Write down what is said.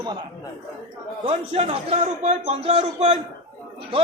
तुम्हाला. 211 रुपये, 15 रुपये.